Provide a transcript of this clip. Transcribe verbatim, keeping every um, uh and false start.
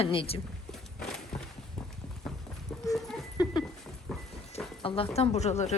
Anneciğim. Allah'tan buraları.